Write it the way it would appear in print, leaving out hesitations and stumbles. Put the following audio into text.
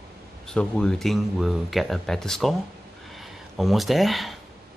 So who do you think will get a better score? Almost there.